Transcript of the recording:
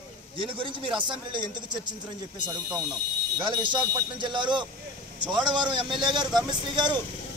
దీని గురించి మీరు అసెంబ్లీలో ఎందుకు చర్చించరని చెప్పేసి అడుగుతా ఉన్నాం. ఇవాళ విశాఖపట్నం జిల్లాలో చోడవరం ఎమ్మెల్యే గారు ధర్మశ్రీ గారు